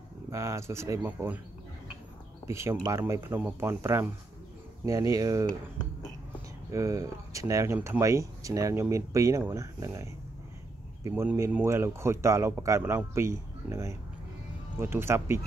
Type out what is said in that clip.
បាទសួស្តីបងប្អូនពីខ្ញុំបារមីភ្នំ1005នេះ channel ខ្ញុំថ្មី channel ខ្ញុំមាន2ណាបងប្អូនណាហ្នឹងហើយពីមុនមានមួយឥឡូវខូចតឥឡូវបង្កើតម្ដង2ហ្នឹងហើយព្រោះទូរស័ព្ទពីរ។